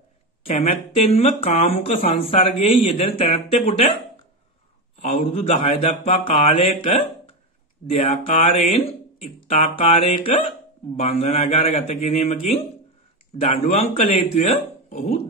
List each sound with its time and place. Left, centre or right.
0.5 s mantra: left
5.0 s mantra: left
13.4 s mantra: left